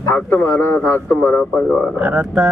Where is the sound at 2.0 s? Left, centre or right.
Centre.